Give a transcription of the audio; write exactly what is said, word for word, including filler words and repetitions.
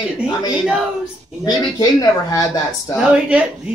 I mean, He, he knows. He knows. B B King never had that stuff. No, he didn't. He